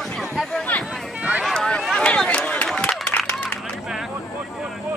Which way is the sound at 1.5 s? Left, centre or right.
Centre.